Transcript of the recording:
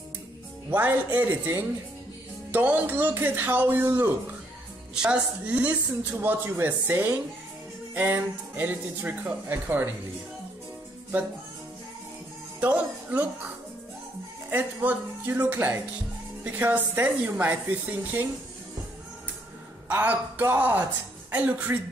While editing, don't look at how you look. Just listen to what you were saying and edit it accordingly. But don't look at what you look like, because then you might be thinking, "Oh God, I look